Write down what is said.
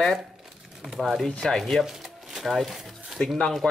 Test và đi trải nghiệm cái tính năng.